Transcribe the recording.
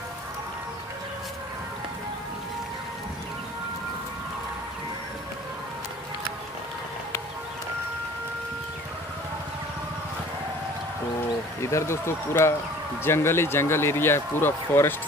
तो इधर दोस्तों पूरा जंगल ही जंगल एरिया है, पूरा फॉरेस्ट।